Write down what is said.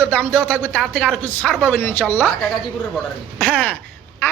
দাম দেওয়া থাকবে, তার থেকে আর কিছু ছাড় পাবেন ইনশাল্লাহ। ঢাকা গাজীপুরের বর্ডারের। হ্যাঁ।